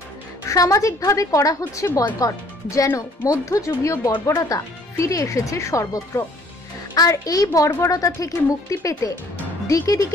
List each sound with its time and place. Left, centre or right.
0.5 s a woman's voice: left